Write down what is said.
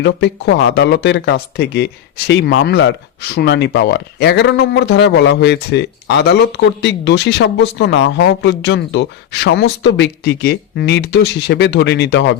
নিরপেক্ষ আদালতের কাছ থেকে সেই মামলার শুনানি পাওয়ার। 11 নম্বর ধারায় বলা হয়েছে, আদালত কর্তৃক দোষী সাব্যস্ত না হওয়া পর্যন্ত সমস্ত ব্যক্তিকে নির্দোষ হিসেবে ধরে নিতে হবে।